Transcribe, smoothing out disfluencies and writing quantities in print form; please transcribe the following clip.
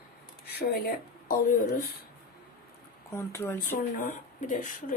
Şöyle alıyoruz. Kontrol. Sonra bir de şuraya.